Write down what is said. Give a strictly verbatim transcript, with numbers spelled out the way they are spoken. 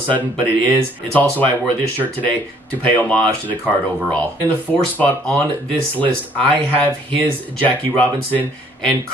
Sudden, but it is. It's also why I wore this shirt today, to pay homage to the card overall. In the fourth spot on this list, I have his Jackie Robinson and